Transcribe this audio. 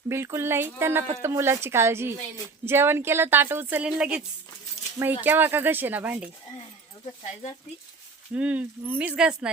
बिलकुल नाही, त्यांना फक्त मुलाची काळजी. जेवण केलं, ताट उचलले, लगेच मग केव्हा का घसे ना भांडे. मीच घासणार.